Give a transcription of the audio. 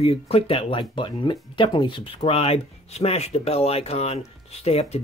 Click that like button. Definitely subscribe. Smash the bell icon to stay up to